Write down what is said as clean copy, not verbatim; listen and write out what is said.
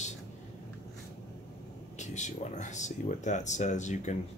In case you want to see what that says, you can